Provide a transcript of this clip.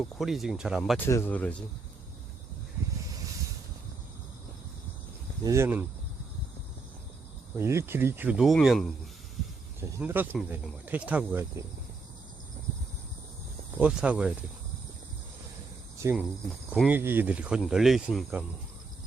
콜이 지금 잘 안 받쳐져서 그러지. 예전엔 1km, 2km 놓으면 진짜 힘들었습니다. 이거 막 택시 타고 가야 돼, 버스 타고 가야 되고. 지금 공유기기들이 거의 널려 있으니까 뭐.